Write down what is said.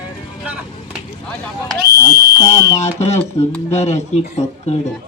आता मात्र सुंदर अशी पकड.